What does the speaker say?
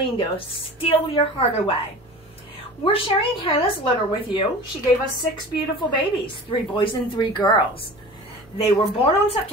To steal your heart away. We're sharing Hannah's litter with you. She gave us 6 beautiful babies, 3 boys and 3 girls. They were born on September